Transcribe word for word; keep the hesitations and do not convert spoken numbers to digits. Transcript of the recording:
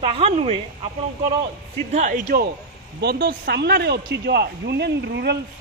ତାହା ନୁହେଁ, ଆପଣଙ୍କର ସିଧା ଏଇ ଯେଉଁ ବନ୍ଧ ସାମ୍ନାରେ ଅଛି ଯେଉଁ ୟୁନିୟନ ରୁରାଲ।